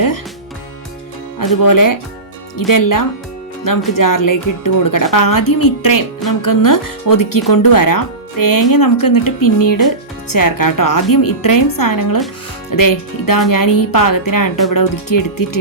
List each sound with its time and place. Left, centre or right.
1.6 s speech: left